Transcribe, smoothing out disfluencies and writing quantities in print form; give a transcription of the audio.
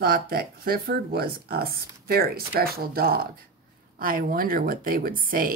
Thought that Clifford was a very special dog. I wonder what they would say.